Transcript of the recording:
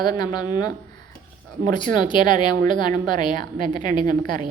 നമ്മളൊന്ന് മുറിച്ച് നോക്കിയാൽ അറിയാം, ഉള്ളു കാണുമ്പോൾ അറിയാം വെന്തിട്ടുണ്ടെങ്കിൽ നമുക്കറിയാം.